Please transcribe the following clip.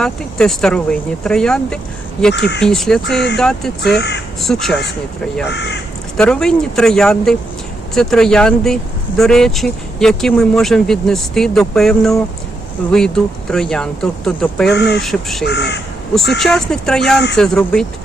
Це старовинні троянди, які після цієї дати — це сучасні троянди. Старовинні троянди — це троянди, до речі, які ми можемо віднести до певного виду троянд, тобто до певної шипшини. У сучасних троянд це зробити.